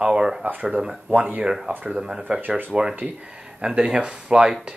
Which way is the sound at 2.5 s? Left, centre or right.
Centre.